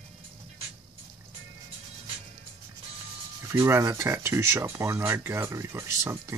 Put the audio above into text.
If you ran a tattoo shop or an art gallery or something.